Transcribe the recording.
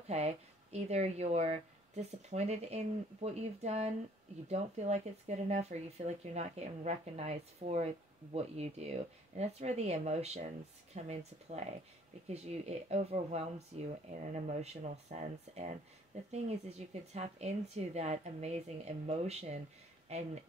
Okay, either you're disappointed in what you've done, you don't feel like it's good enough, or you feel like you're not getting recognized for what you do. And that's where the emotions come into play, because it overwhelms you in an emotional sense. And the thing is you can tap into that amazing emotion and